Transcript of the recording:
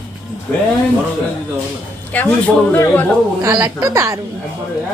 কেমন সুন্দর বলো। কালারটা দারুণ।